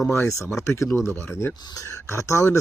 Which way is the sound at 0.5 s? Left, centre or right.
Left.